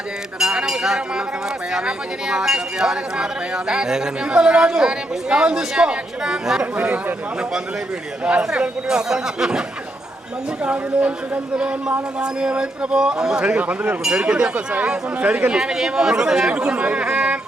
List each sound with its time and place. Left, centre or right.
0.3 s speech: centre
6.7 s a man's voice: right
8.2 s speech: centre
10.6 s a man's voice: right